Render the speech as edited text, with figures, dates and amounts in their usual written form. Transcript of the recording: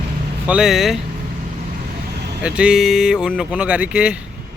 ফলে এটি অন্য কোনো গাড়িকে।